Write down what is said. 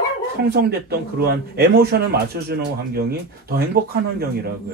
형성됐던 그러한 emotion을 맞춰주는 환경이 더 행복한 환경이라고요.